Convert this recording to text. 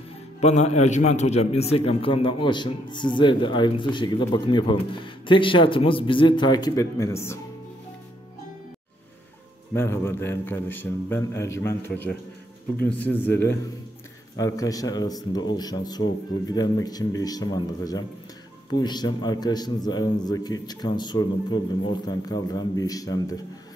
Bana Ercüment Hocam Instagram kanalından ulaşın. Sizlere de ayrıntılı şekilde bakım yapalım. Tek şartımız bizi takip etmeniz. Merhaba değerli kardeşlerim, ben Ercüment Hoca. Bugün sizlere arkadaşlar arasında oluşan soğukluğu gidermek için bir işlem anlatacağım. Bu işlem arkadaşınızla aranızdaki çıkan sorunu, problemi ortadan kaldıran bir işlemdir.